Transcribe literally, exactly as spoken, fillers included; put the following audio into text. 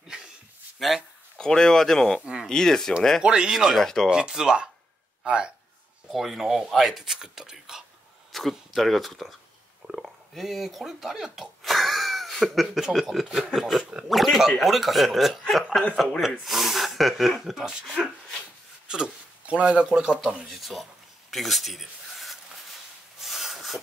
ね。これはでもいいですよね。これいいのよ、好きな人は。実は。はい。こういうのをあえて作ったというか。作っ、誰が作ったんですか、これは。えー、これ誰やった？俺ちゃうかったな、確か。俺か、俺かひろちゃん。俺です、俺です。確か。ちょっとこの間これ買ったのよ、実は。ピグスティで。